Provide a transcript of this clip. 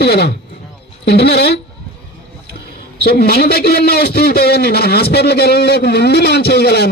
కదా, వింటున్నారా? సో మన దగ్గర ఉన్న వస్తువులతో మన హాస్పిటల్కి వెళ్ళలేక ముందు మనం చేయగలం.